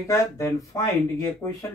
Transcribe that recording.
ठीक है, then find, ये क्वेश्चन।